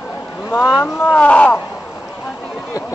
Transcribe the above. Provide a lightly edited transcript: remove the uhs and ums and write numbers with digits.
Mama!